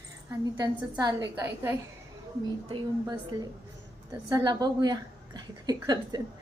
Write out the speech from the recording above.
आणि त्यांचं चाललंय काय काय. मी इथं येऊन बसले, तर चला बघूया काय काय करते.